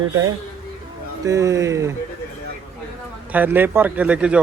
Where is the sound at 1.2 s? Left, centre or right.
Centre.